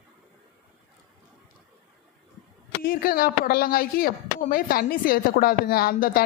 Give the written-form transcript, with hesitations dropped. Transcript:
பீர்க்கங்காய் புடலங்காய்க்கு எப்போவுமே தண்ணி சேர்த்தக்கூடாதுங்க. அந்த